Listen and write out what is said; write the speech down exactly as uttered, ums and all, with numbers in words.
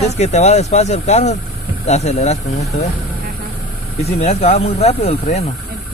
Es que te va despacio el carro, aceleras con esto, ¿ves? Ajá. Y si miras que va muy rápido, el freno.